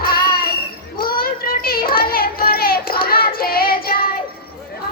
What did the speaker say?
ভাই, ভুল ত্রুটি হলে পরে ক্ষমা চেয়ে যায়।